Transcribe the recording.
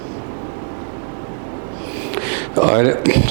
Aile.